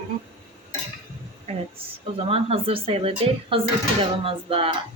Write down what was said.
Evet, o zaman hazır sayılır değil, hazır pilavımız da.